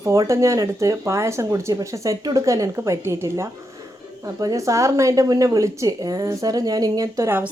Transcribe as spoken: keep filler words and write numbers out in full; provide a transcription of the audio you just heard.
Photo ഞാനെടുത്ത് പായസം കുടിച്ച്, പക്ഷേ സെറ്റ് എടുക്കാൻ എനിക്ക് പറ്റിയിട്ടില്ല. അപ്പോൾ ഞാൻ സാറിനെ അതിന്റെ മുന്നേ വിളിച്ച്, സാറ് ഞാൻ ഇങ്ങനത്തെ ഒരു അവസ്ഥ.